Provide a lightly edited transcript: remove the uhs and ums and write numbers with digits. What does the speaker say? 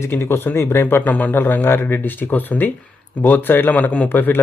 కిందికి వస్తుంది. ఇబ్రహీంపట్నం మండల్, రంగారెడ్డి డిస్టిక్ వస్తుంది. బోత్ సైడ్లో మనకు 30 ఫీట్ల.